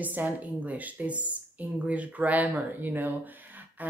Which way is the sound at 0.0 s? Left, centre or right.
Right.